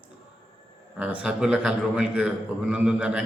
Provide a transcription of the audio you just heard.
সাইফুল্লাহ খান রুমেলকে অভিনন্দন জানাই।